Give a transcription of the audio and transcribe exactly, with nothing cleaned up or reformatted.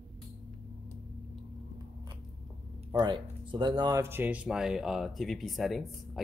Alright, so that now I've changed my uh, T V P settings. I